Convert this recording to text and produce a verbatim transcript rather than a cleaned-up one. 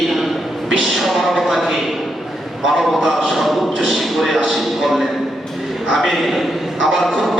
বিশ্ব মানবতাকে মানবতার সর্বোচ্চ শিখরে আসীন করলেন। আমি আমার খুতবা।